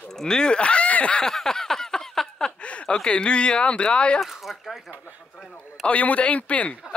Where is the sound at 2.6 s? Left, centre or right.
Left.